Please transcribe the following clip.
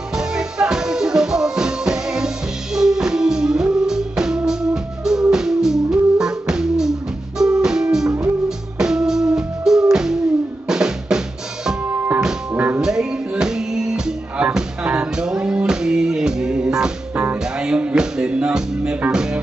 Everybody just wants to dance. Well, lately I've kinda noticed that I am really numb everywhere.